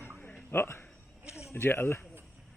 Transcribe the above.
O, Jel.